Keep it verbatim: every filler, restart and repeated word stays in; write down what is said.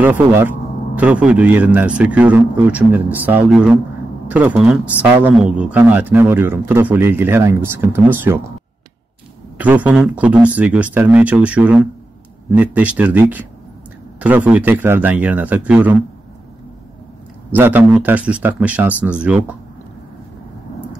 Trafo var. Trafoyu da yerinden söküyorum. Ölçümlerini sağlıyorum. Trafonun sağlam olduğu kanaatine varıyorum. Trafo ile ilgili herhangi bir sıkıntımız yok. Trafonun kodunu size göstermeye çalışıyorum. Netleştirdik. Trafoyu tekrardan yerine takıyorum. Zaten bunu ters düz takma şansınız yok.